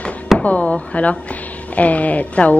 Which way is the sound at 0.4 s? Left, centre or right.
Left.